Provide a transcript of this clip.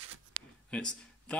And it's